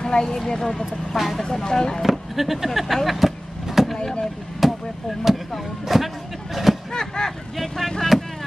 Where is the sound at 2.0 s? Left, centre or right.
Centre.